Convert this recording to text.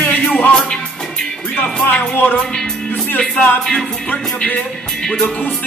And you, heart. We got fire and water. You see a side, beautiful Brittany up here with acoustic.